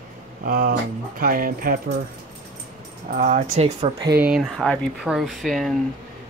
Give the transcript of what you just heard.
Cayenne pepper. I take for pain ibuprofen.